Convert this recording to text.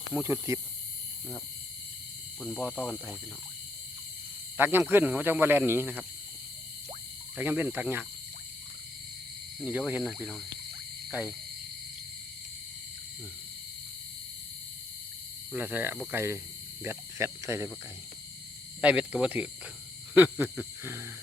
หมู่ชุด 10 นะครับ ปุ่นบ่อต่อกันไปพี่น้อง ตักยามคืนเขาจังบ่แล่นหนีนะครับ ตักยามเว็นตักยาก นี่เดี๋ยวก็เห็นนะพี่น้อง ไก่ มันละใส่บ่ไก่ เบ็ดแฟตใส่เลยบ่ไก่ ใส่เบ็ดก็บ่ถืก